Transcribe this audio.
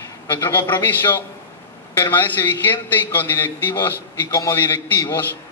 Nuestro compromiso permanece vigente y con directivos y como directivos.